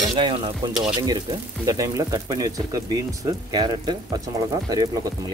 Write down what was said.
வெங்காயம் கொஞ்சம் வதங்கியிருக்கு. இந்த டைமில் கட் பண்ணி வச்சுருக்க பீன்ஸு, கேரட்டு, பச்சை மிளகா, கறிவேப்பிலை, கொத்தமல்லி.